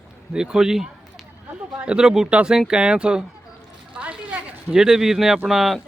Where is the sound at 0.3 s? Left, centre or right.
Centre.